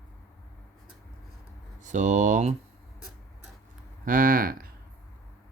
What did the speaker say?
2 5